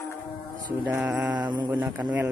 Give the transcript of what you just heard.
Sudah menggunakan.